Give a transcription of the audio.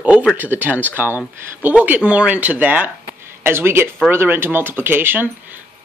Over to the tens column, but we'll get more into that as we get further into multiplication.